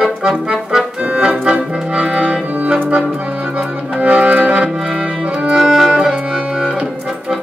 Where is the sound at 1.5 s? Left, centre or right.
Centre.